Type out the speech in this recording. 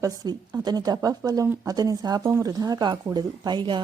తపస్వి. అతని తపఫలం, అతని శాపం వృధా కాకూడదు. పైగా